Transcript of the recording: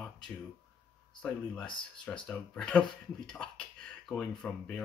To slightly less stressed out burnout family doc, going from